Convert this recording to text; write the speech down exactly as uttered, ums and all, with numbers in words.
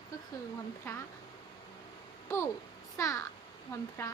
ก็คือวันพระ ปู่สะวันพระ。